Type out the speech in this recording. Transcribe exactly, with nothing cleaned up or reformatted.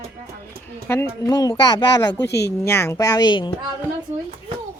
คันมึงบ่กล้าไปเอาแล้วกูสิย่างไปเอาเอง เอาดูนะซุย